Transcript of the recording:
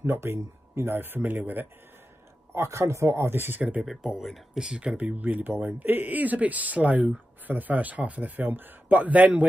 Not being, you know, familiar with it, I kind of thought, oh, this is going to be a bit boring. This is going to be really boring. It is a bit slow for the first half of the film, but then